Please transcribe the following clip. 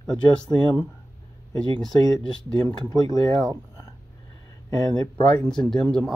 Adjust them. As you can see, it just dimmed completely out, and it brightens and dims them